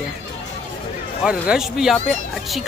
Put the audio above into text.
और रश भी यहाँ पे अच्छी।